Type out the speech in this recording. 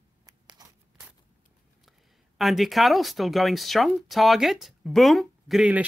Andy Carroll still going strong. Target. Boom. Grealish.